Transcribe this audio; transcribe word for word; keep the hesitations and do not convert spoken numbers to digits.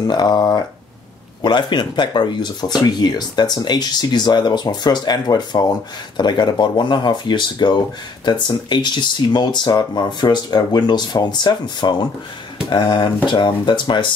Uh, well, I've been a BlackBerry user for three years. That's an H T C Desire. That was my first Android phone that I got about one and a half years ago. That's an H T C Mozart, my first uh, Windows Phone seven phone. And um, that's my